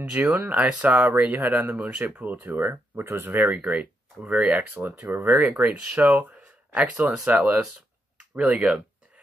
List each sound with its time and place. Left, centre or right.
0.4 s speech: centre
5.6 s speech: right